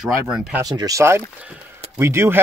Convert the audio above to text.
Driver and passenger side. We do have